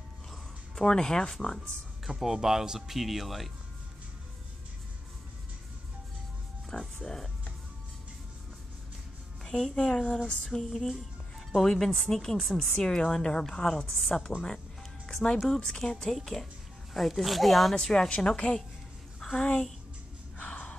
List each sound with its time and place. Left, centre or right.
0.7 s a woman's voice: centre
2.0 s speech: centre
6.7 s speech: centre
9.4 s music: centre
9.8 s a woman's voice: centre
10.6 s a woman's voice: centre
16.9 s speech: centre
17.7 s a woman's voice: centre
20.3 s gasp: left